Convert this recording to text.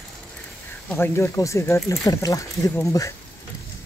அப்போ இங்கே ஒரு கவுசி லெஃப்ட் எடுத்துடலாம். இதுக்கு வம்பு.